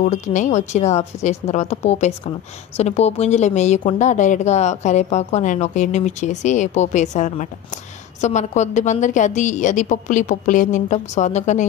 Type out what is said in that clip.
ఉడికినాయి. వచ్చిన ఆఫ్ చేసిన తర్వాత పోపు వేసుకున్నాం. సో నేను పోపు గింజలు ఏమి వేయకుండా డైరెక్ట్గా కరివేపాకు నేను ఒక ఎండుమిర్చి వేసి పోపు వేసాను అనమాట. సో మన కొద్ది మందికి అది పప్పులు ఈ పప్పులు ఏం తింటాం. సో అందుకని.